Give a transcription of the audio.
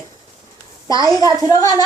나이가 들어가나?